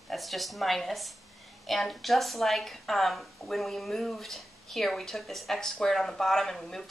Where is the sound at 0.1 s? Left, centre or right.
Centre.